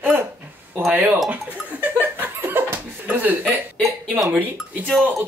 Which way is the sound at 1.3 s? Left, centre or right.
Right.